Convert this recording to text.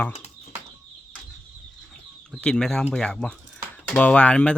มากินไหมทำ บ่อยากบ่ บ่หวานมา